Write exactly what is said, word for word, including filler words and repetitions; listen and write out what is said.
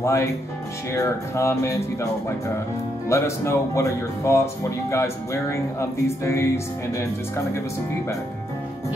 Like, share, comment, you know, like uh, let us know what are your thoughts, what are you guys wearing um, these days, and then just kind of give us some feedback.